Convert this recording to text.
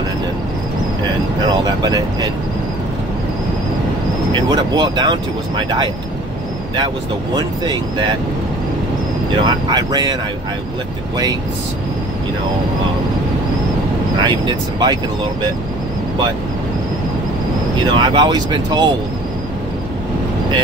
And all that. But and what it boiled down to was my diet. That was the one thing that, you know, I ran, I lifted weights, you know, I even did some biking a little bit. But, you know, I've always been told,